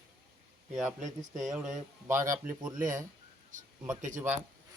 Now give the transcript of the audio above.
हे आपले दिसते एवढे बाग आपली पुरली आहे, मक्याची बाग.